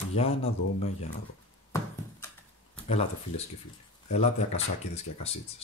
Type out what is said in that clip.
Για να δούμε, για να δούμε. Ελάτε φίλες και φίλοι. Ελάτε ακασάκηδες και ακασίτσες.